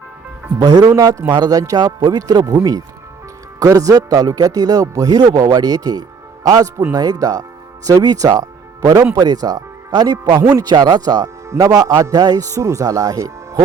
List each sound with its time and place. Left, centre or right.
0.6 s speech: right
0.9 s a man's voice: right
1.3 s speech: right
3.6 s a man's voice: right
11.5 s a man's voice: right